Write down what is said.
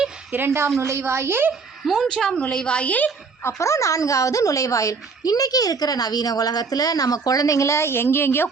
இரண்டாம் நுழைவாயில், மூன்றாம் நுழைவாயில், அப்புறம் நான்காவது நுழைவாயில். இன்றைக்கி இருக்கிற நவீன உலகத்தில் நம்ம குழந்தைங்கள எங்கெங்கேயோ.